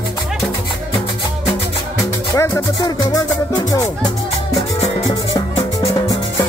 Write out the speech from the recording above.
Vuelta pa' Turco, vuelta pa' Turco.